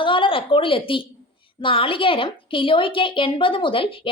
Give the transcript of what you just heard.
റെക്കോർഡിലെത്തി. നാളികേരം കിലോയ്ക്ക് 80 മുതൽ.